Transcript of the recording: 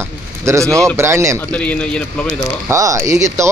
There is no brand name. ಅದ್ರಲ್ಲಿ ಏನು ಏನು ಪ್ರಾಬ್ಲಮ್ ಇದಾವ? ಹಾಂ, ಈಗ.